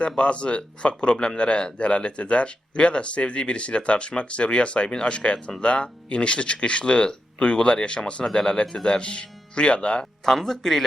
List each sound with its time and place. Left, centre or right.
0.0 s speech: left
10.2 s speech: centre